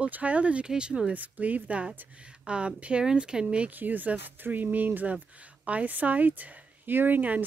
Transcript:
Well, child educationalists believe that parents can make use of three means of eyesight, hearing, and